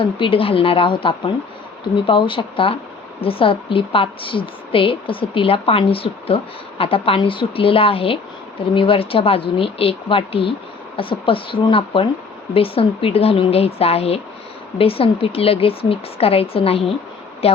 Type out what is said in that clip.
पीठ घालणार आहोत आपण. तुम्ही पाहू शकता, जसं आपली पात शिजते तसं तिला पाणी सुटतं. आता पाणी सुटलेलं आहे, तर मी वरच्या बाजूने एक वाटी असं पसरून आपण बेसन पीठ घालून घ्यायचं आहे. बेसन पीठ लगेच मिक्स करायचं नाही. त्या.